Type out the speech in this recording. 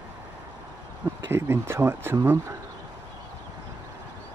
I'm keeping tight to Mum.